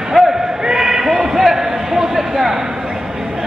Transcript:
Hey, pull his hip down.